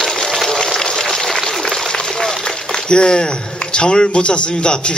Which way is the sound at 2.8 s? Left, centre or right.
Left.